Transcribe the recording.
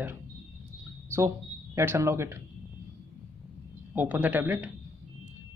So let's unlock it. Open the tablet.